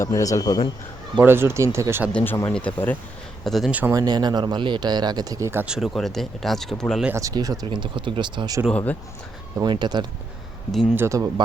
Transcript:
আপনি রেজাল্ট পাবেন। বড় জোর 3 থেকে 7 দিন সময় নিতে পারে, এতদিন সময় নেয় না নর্মালি। এটা এর আগে থেকেই কাজ শুরু করে দেয়। এটা আজকে পোড়ালে আজকেই শত্রু কিন্তু ক্ষতিগ্রস্ত হওয়া শুরু হবে এবং এটা তার দিন যত।